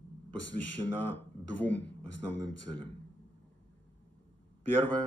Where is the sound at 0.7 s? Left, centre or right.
Left.